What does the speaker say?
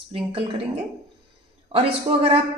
Sprinkle करेंगे। और इसको अगर आप